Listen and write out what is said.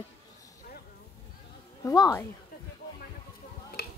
Why?